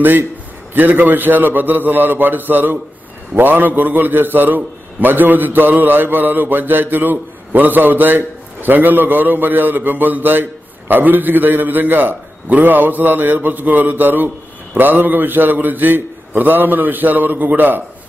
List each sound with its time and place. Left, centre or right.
0.7 s a man's voice: right